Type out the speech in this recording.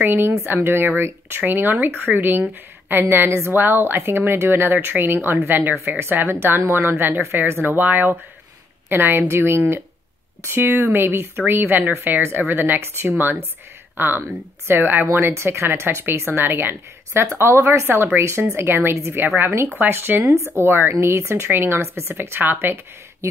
Trainings. I'm doing a training on recruiting, and then as well, I think I'm going to do another training on vendor fairs. So I haven't done one on vendor fairs in a while, and I am doing 2, maybe 3 vendor fairs over the next 2 months. So I wanted to kind of touch base on that again. So that's all of our celebrations. Again, ladies, if you ever have any questions or need some training on a specific topic, you